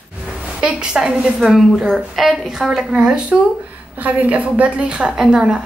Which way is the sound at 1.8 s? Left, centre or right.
Centre.